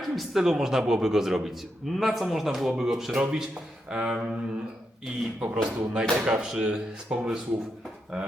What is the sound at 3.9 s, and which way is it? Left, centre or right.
Speech, centre.